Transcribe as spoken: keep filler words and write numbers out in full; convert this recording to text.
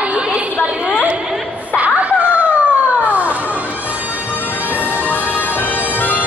フェスティバルスタート。